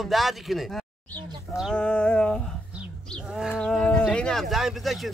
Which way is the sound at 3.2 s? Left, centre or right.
Centre.